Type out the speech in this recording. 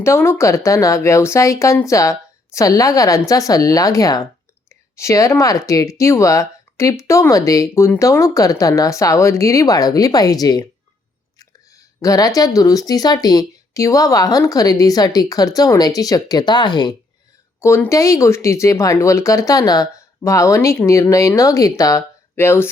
गुंतवणूक करताना व्यावसायिकांचा, सल्लागारांचा सल्ला घ्या. शेअर मार्केट किंवा क्रिप्टोमध्ये गुंतवणूक करताना सावधगिरी बाळगली पाहिजे. घराच्या दुरुस्तीसाठी किंवा वाहन खरेदीसाठी खर्च होण्याची शक्यता आहे. कोणत्याही गोष्टीचे भांडवल करताना भावनिक निर्णय न घेता.